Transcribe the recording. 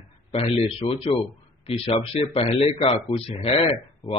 पहले सोचो कि सबसे पहले का कुछ है।